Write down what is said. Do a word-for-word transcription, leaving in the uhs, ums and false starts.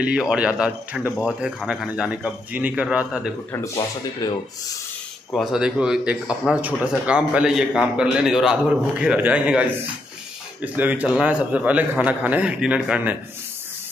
लिए। और ज़्यादा ठंड बहुत है, खाना खाने जाने का जी नहीं कर रहा था। देखो ठंड, कुहासा देख रहे हो, कुहासा देखो। एक अपना छोटा सा काम, पहले ये काम कर लेने तो रात भर भूखे रह जाएंगे गाइस, इसलिए अभी चलना है सबसे पहले खाना खाने, डिनर करने।